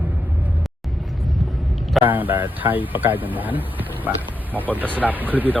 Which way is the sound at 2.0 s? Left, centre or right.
Right.